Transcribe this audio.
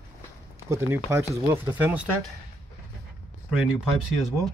Got the new pipes as well for the thermostat. Brand new pipes here as well.